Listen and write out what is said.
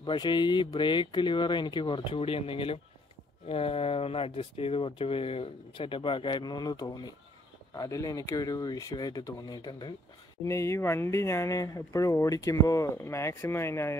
പക്ഷേ ഈ break liver എനിക്ക് കുറച്ചുകൂടി എന്തെങ്കിലും ഒന്ന് അഡ്ജസ്റ്റ് ചെയ്ത് കുറച്ച് സെറ്റപ്പ് ആക്കായിരുന്നു എന്ന് തോന്നി. അതിലെനിക്കൊരു ഇഷ്യൂ ആയിട്ട് തോന്നിയിട്ടുണ്ട്. പിന്നെ ഈ വണ്ടി ഞാൻ എപ്പോഴും ഓടിക്കുമ്പോൾ മാക്സിമം അതിനെ